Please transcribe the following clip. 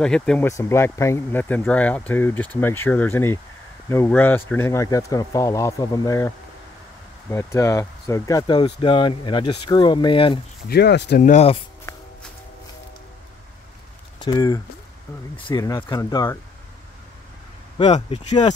I hit them with some black paint and let them dry out too, just to make sure there's no rust or anything like that's going to fall off of them there. But so got those done, and I just screw them in just enough to, I don't know if you can see it or not, it's kind of dark. Well, it's just